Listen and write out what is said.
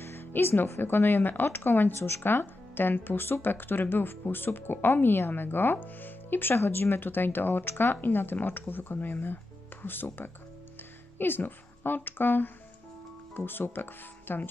I znów wykonujemy oczko łańcuszka, ten półsłupek, który był w półsłupku, omijamy go i przechodzimy tutaj do oczka i na tym oczku wykonujemy półsłupek. I znów oczko, półsłupek tam, gdzie